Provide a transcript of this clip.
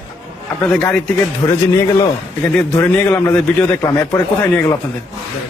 আপনাদের গাড়ি থেকে ধরে যে নিয়ে গেল, এখান থেকে ধরে নিয়ে গেল, আপনাদের ভিডিও দেখলাম, এরপরে কোথায় নিয়ে গেল আপনাদের?